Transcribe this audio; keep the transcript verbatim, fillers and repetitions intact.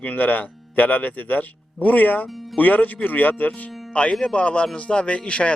günlere delalet eder. Bu rüya uyarıcı bir rüyadır. Aile bağlarınızda ve iş hayatınızda